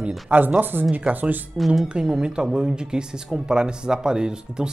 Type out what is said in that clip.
Vida. As nossas indicações, nunca em momento algum eu indiquei vocês comprarem esses aparelhos. Então